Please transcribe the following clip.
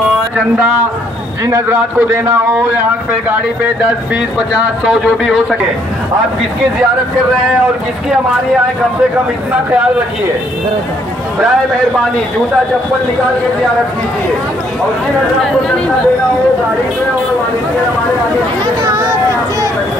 चंदा जिन हजरात को देना हो यहाँ पे गाड़ी पे 10, 20, 50, 100 जो भी हो सके। आप किसकी ज़ियारत कर रहे हैं और किसकी हमारी आए, कम से कम इतना ख्याल रखिए। बराए मेहरबानी जूता चप्पल निकाल के ज़ियारत कीजिए। और जिन हजरात को चंदा देना हो गाड़ी पे और वालिंटियर हमारे आगे।